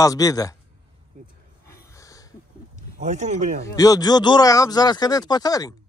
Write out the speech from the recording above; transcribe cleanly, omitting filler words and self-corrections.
Hozir bu yerda. Ayting bilan. Yo'q, to'g'ri, ham bizlar aytganda aytib aytavering.